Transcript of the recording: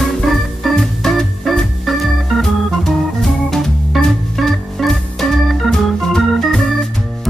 (no speech)